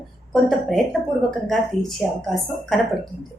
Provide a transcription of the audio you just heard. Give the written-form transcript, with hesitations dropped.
కొంత ప్రయత్నపూర్వకంగా తీర్చే అవకాశం కనపడుతుంది.